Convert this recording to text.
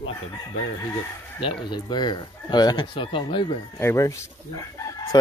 Like a bear. He goes, that was a bear. Oh, yeah. So I call him Hebert. Heberts? Yeah. So.